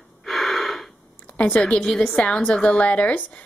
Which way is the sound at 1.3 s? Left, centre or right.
Left.